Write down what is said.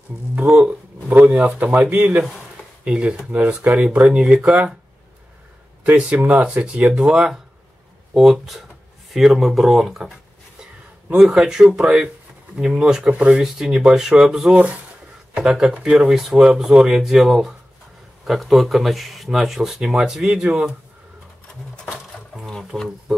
Бронеавтомобиля, или даже скорее броневика Т-17Е2 от фирмы Бронко. Ну и хочу немножко провести небольшой обзор, так как первый свой обзор я делал, как только начал снимать видео. Вот он был.